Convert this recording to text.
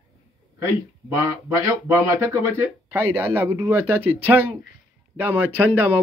Kai, ba matarka ba ce? Kai da Allah, budurwa ta ce can dama can dama.